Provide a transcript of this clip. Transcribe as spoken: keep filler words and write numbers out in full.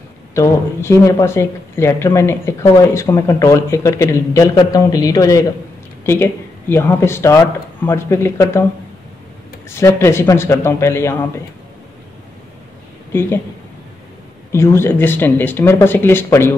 तो ये मेरे पास एक लेटर मैंने लिखा हुआ है, इसको मैं कंट्रोल ए करके डेल करता हूँ, डिलीट हो जाएगा, ठीक है। यहाँ पे स्टार्ट मर्ज पे क्लिक करता हूँ, सेलेक्ट रेसिपेंट्स करता हूँ पहले यहाँ पे, ठीक है। Use existing list, मेरे पास एक लिस्ट पड़ी हुई।